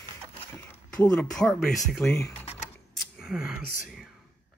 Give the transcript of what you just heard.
Pulled it apart basically. Let's see.